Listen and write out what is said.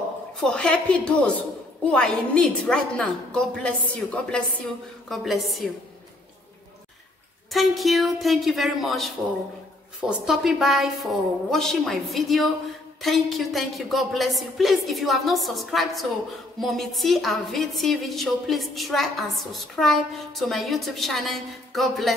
For helping those who are in need right now. God bless you. God bless you. God bless you. Thank you. Thank you very much for stopping by, for watching my video. Thank you. Thank you. God bless you. Please, if you have not subscribed to Mommy T and V TV show, please try and subscribe to my YouTube channel. God bless.